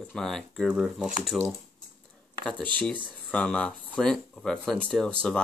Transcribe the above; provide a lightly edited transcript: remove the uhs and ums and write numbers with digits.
With my Gerber Multitool. Got the sheath from Flint over at Flint Steel Survival.